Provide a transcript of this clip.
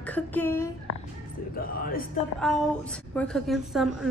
Cooking. So we got all this stuff out. We're cooking some